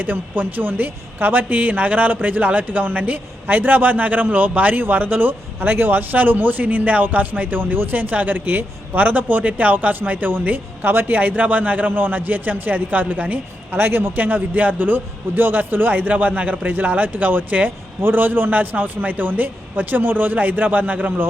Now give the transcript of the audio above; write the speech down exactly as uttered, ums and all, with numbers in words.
అయితే పొంచి ఉంది. కాబట్టి నగరాల ప్రజలు అలర్ట్గా ఉండండి. హైదరాబాద్ నగరంలో భారీ వరదలు అలాగే వర్షాలు మూసి నిండే అవకాశం అయితే ఉంది. హుస్సేన్ సాగర్కి వరద పోటెత్తే అవకాశం అయితే ఉంది. కాబట్టి హైదరాబాద్ నగరంలో ఉన్న జిహెచ్ఎంసీ అధికారులు కానీ అలాగే ముఖ్యంగా విద్యార్థులు, ఉద్యోగస్తులు, హైదరాబాద్ నగర ప్రజలు అలర్ట్గా వచ్చే మూడు రోజులు ఉండాల్సిన అవసరం అయితే ఉంది. వచ్చే మూడు రోజులు హైదరాబాద్ నగరంలో.